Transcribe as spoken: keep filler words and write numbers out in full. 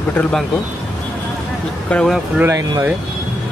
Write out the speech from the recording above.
Petrol bunk ఇక్కడ కూడా full line ఉన్నది.